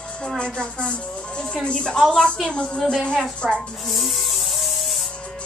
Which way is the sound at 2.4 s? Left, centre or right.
Left.